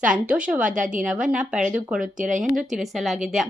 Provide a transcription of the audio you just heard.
ಸಂತೋಷವಾದ ದಿನವನ್ನು ಪಡೆದುಕೊಳ್ಳುತ್ತೀರಾ ಎಂದು ತಿಳಿಸಲಾಗಿದೆ.